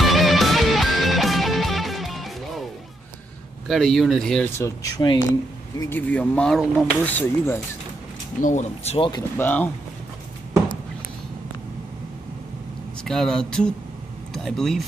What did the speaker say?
Hello. Got a unit here, it's a Trane. Let me give you a model number so you guys know what I'm talking about. It's got a two, I believe,